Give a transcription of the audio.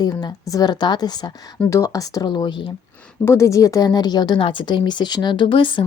Звертатися до астрології. Буде діяти енергія 11-ї місячної доби.